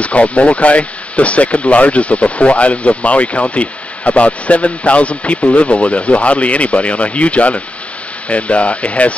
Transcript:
Is called Molokaʻi, the second largest of the four islands of Maui County. About 7,000 people live over there, so hardly anybody on a huge island. And it has